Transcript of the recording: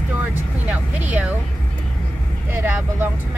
Storage clean out video. It belonged to my